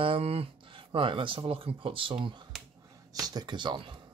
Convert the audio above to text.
Right, let's have a look and put some stickers on.